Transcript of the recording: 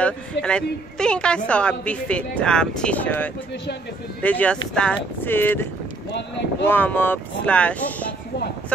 And I think I saw a BeFit t-shirt. They just started warm up slash.